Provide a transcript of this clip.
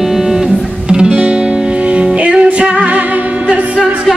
In time, the sun's gonna.